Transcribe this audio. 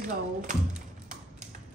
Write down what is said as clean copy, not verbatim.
Dissolve.